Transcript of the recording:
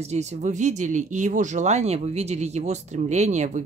Здесь вы видели и его желание, вы видели его стремление, вы